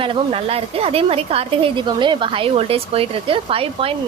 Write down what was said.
அளவும் நல்லா இருக்கு. அதே மாதிரி கார்த்திகை தீபம்லையும் இப்போ ஹை வோல்டேஜ் போயிட்டு இருக்கு. 5.